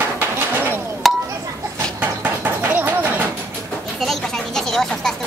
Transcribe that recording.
ایکسله ای پشان اینجا دیوار شسته است.